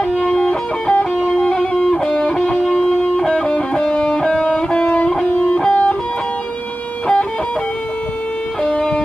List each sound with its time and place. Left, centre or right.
0.9 s music: centre
4.8 s music: left
8.6 s music: centre